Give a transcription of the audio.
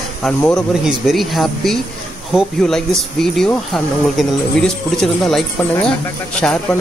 And moreover, he is very happy. Hope you like this video. And உங்களுக்கு இந்த videos பிடிச்சிருந்தா like பண்ணுங்கள், share பண்ணுங்கள்.